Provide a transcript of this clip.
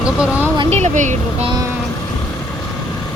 எங்கே போகிறோம்? வண்டியில் போய்கிட்டு இருக்கோம்.